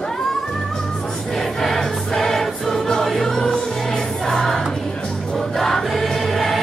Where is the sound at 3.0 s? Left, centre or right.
Centre.